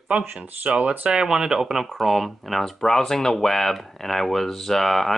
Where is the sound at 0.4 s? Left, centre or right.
Right.